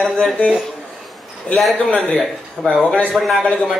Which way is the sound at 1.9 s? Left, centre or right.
Left.